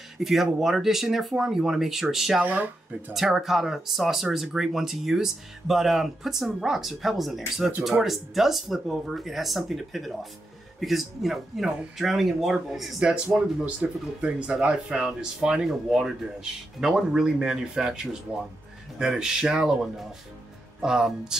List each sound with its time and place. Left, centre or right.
0.2 s speech: centre
2.4 s speech: right
3.1 s speech: centre
13.3 s speech: centre